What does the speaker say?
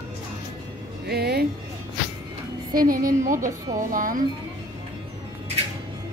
Ve senenin modası olan.